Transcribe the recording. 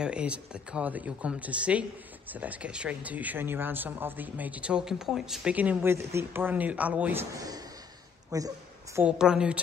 Is the car that you'll come to see. So let's get straight into showing you around some of the major talking points, beginning with the brand new alloys with four brand new.